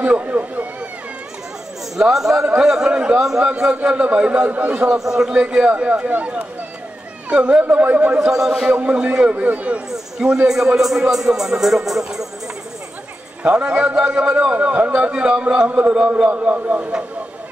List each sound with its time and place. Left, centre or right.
0.0 s a man's voice: right
2.0 s a man's voice: centre; by 4.9 s right
4.9 s a man's voice: centre
7.6 s speech: right
8.2 s a man's voice: centre
9.3 s a man's voice: right
9.8 s a man's voice: centre
13.4 s a man's voice: right
16.3 s speech: right